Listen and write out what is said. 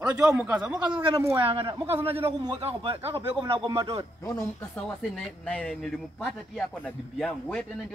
Unajua mukasa, mukasa kana muwayanga ta. Mukasa unachela khumuwa kakhupa ekofi nakwa mumatore. Nono mukasa wase naye nilimpata pia ako na bibi yangu. Wewe tena ndio.